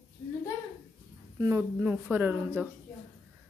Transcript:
Nu, da? Nu, nu, fără rânză.